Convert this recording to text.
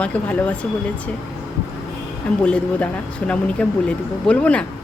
আমাকে ভালোবাসে বলেছে। আমি বলে দেবো, দাঁড়া সোনামণিকে আমি বলে দেবো, বলবো না?